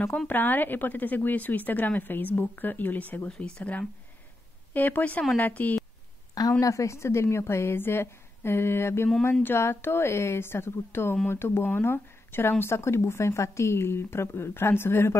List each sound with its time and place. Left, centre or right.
0.3 s a woman's voice: left
3.3 s a woman's voice: centre
6.6 s speech: left